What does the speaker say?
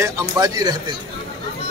अंबाजी रहते थे।